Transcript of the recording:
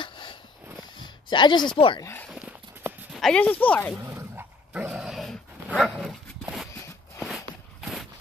So I just was born. I just was born.